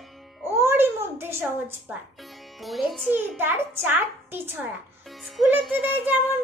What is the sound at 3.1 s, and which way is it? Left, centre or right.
Child singing, right.